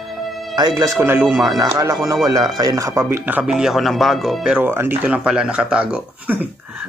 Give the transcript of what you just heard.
Eyeglass ko na luma na akala ko nawala kaya nakabili ako ng bago pero andito lang pala nakatago.